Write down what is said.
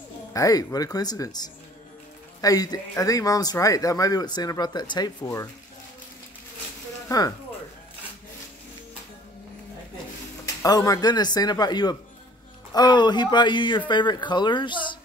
Hey, what a coincidence. Hey, I think Mom's right. That might be what Santa brought that tape for. Huh. Oh my goodness, Santa brought you a... Oh, he brought you your favorite colors?